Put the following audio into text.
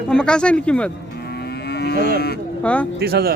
मग काय सांगितली किंमत? 30,000. हा. 30,000.